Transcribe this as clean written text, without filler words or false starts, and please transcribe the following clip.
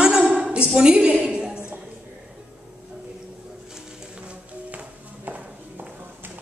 Disponible.